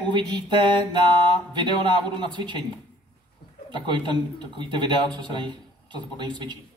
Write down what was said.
Uvidíte na videonávodu na cvičení. Takový ty videa, co se podle nich cvičí.